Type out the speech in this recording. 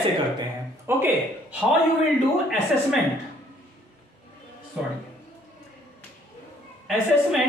करते हैं। Okay, how you will do assessment, sorry, assessment.